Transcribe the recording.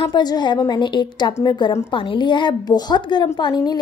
यहाँ पर जो है वो मैंने एक टब में गर्म पानी लिया है, बहुत गर्म पानी नहीं।